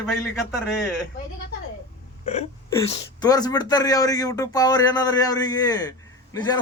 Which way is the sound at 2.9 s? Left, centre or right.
Centre.